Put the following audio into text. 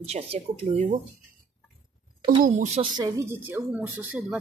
Сейчас я куплю его. Луму Сосе, видите, Луму Сосе.